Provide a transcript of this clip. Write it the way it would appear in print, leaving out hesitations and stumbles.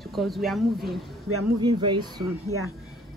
Because we are moving very soon. Yeah.